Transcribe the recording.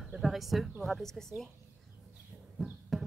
Le paresseux, vous vous rappelez ce que c'est?